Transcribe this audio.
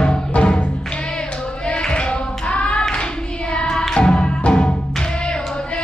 Deo, Deo, Armenia. Deo.